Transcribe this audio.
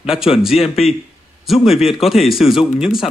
Đạt chuẩn GMP, giúp người Việt có thể sử dụng những sản.